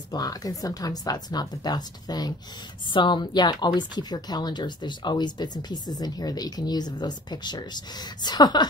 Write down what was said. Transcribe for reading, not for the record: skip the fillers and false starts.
Black, and sometimes that's not the best thing. So yeah, always keep your calendars. There's always bits and pieces in here that you can use of those pictures. So.